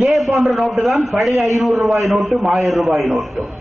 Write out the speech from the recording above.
இதே போன்ற நோட்டு தான் பழைய 500 ரூபாய் நோட்டும் 1000 ரூபாய் நோட்டும்.